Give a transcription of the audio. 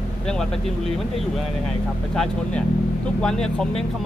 จังหวัดปราจีนบุรีมันจะอยู่ยังไงครับประชาชนเนี่ยทุกวันเนี่ยคอมเมนต์เข้ามา